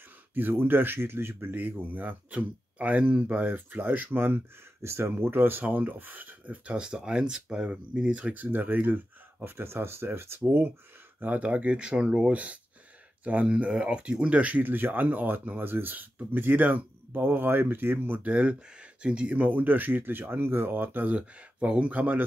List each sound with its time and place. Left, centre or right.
0.3 s speech: right
4.8 s speech: right
5.1 s speech: right
18.3 s speech: right